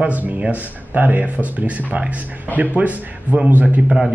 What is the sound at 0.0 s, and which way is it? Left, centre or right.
A man's voice, right.